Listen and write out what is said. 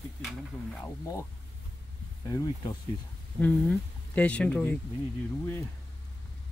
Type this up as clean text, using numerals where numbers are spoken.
Das langsam aufmache, wie ruhig das ist. Mhm. Der ist schon ruhig. Wenn ich die Ruhe.